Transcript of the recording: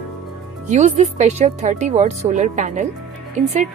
Use the special 30-watt solar panel. Insert